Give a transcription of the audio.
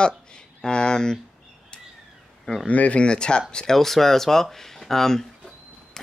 Removing the taps elsewhere as well.